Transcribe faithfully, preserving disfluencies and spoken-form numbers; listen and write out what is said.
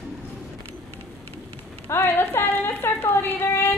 All right, let's add in a circle at either end.